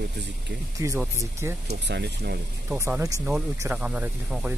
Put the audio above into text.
32 232 93 03. 93 03 raqamlariga telefon qiling.